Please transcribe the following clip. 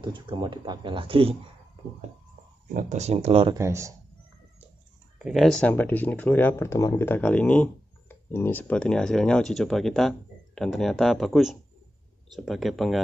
Itu juga mau dipakai lagi buat netesin telur guys. Oke guys, sampai di sini dulu ya pertemuan kita kali ini. Ini seperti ini hasilnya uji coba kita, dan ternyata bagus sebagai pengganti.